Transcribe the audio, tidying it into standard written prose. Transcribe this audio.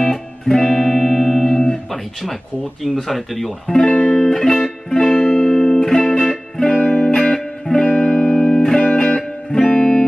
やっぱね、一枚コーティングされてるような。